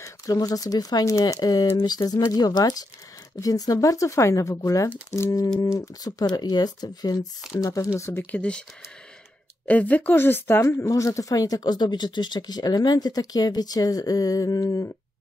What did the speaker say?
Którą można sobie fajnie, myślę, zmediować. Więc no bardzo fajna w ogóle. Super jest, więc na pewno sobie kiedyś wykorzystam. Można to fajnie tak ozdobić, że tu jeszcze jakieś elementy takie, wiecie,